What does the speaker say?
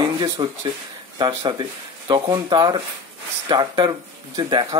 Changes হচ্ছে তার সাথে, তখন তার স্টারটার যে দেখা।